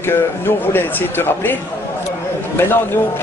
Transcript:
Nous, on voulait essayer de te rappeler. Maintenant, nous,